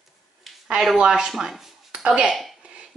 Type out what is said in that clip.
I had to wash mine. Okay.